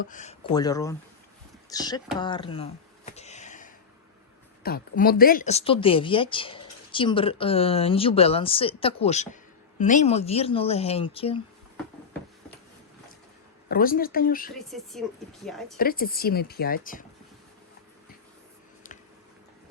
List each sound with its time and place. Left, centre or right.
0.0 s speech: centre
3.1 s a sound: centre
4.6 s speech: left
13.7 s speech: left
14.5 s speech: centre
15.8 s speech: left